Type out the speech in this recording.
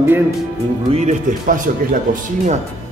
También incluir este espacio que es la cocina.